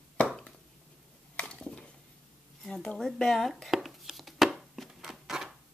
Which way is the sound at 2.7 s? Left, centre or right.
Centre.